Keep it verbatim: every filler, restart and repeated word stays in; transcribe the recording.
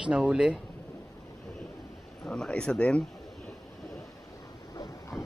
Nahuli. So, nakaisa din.